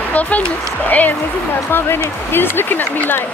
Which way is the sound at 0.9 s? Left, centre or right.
Left.